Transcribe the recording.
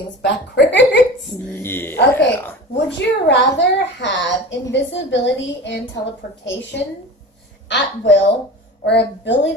Backwards. Yeah. Okay. Would you rather have invisibility and teleportation at will or ability